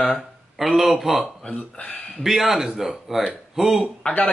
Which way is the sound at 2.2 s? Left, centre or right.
Centre.